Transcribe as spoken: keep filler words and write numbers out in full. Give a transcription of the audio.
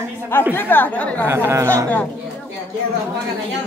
Así,